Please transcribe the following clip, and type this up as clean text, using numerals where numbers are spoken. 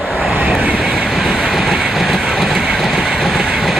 (no speech)